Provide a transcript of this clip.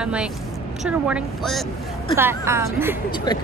I'm like, trigger warning. But.